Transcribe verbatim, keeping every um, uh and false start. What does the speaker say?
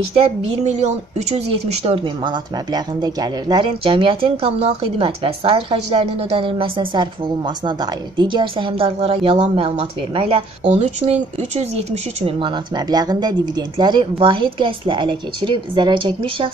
Bir milyon üç yüz yetmiş dörd min manat məbləğində gəlirlərin cəmiyyətin kommunal xidmət və sair xərclərinin ödənilməsinə sərf olunmasına dair digər səhmdarlara yalan məlumat verməklə on üç min üç yüz yetmiş üç min manat məbləğində dividendləri vahid qəsdlə ələ keçirib zərər çəkmiş şəxs.